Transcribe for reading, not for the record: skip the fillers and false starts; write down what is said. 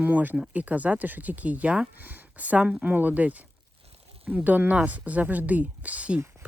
Можна і казати, що тільки я сам молодець. До нас завжди всі.